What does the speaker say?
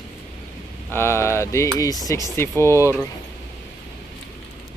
DE64.